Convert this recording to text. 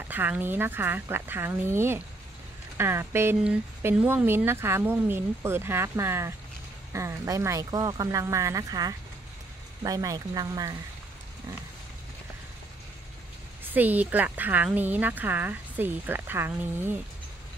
ถางนี้นะคะ กระถางนี้ เป็นม่วงมิ้นนะคะ ม่วงมิ้นเปิดฮาร์ปมา ใบใหม่ก็กำลังมานะคะ ใบใหม่กำลังมา สี่กระถางนี้นะคะสี่กระถางนี้